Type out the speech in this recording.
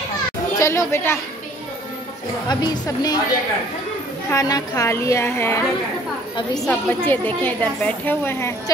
चलो बेटा, अभी सबने खाना खा लिया है। अभी सब बच्चे देखें इधर बैठे हुए हैं।